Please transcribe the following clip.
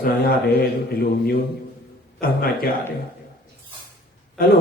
ရတယ်လို့ဒီလိုမျိုးသတ်မှတ်ကြတယ်။အဲ့လို။